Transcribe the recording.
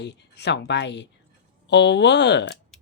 2 ใบ over.